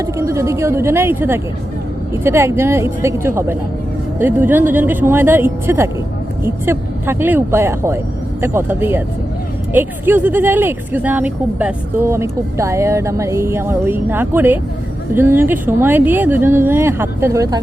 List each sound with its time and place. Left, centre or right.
0.0 s speech: centre